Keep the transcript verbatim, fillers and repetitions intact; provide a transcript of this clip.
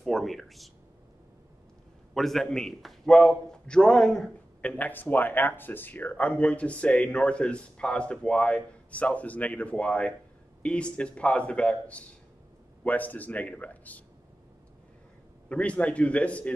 Four meters. What does that mean? Well, drawing an X Y axis here, I'm going to say north is positive y, south is negative y, east is positive x, west is negative x. The reason I do this is